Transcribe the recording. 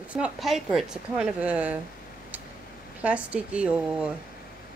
It's not paper, it's a kind of a plasticky or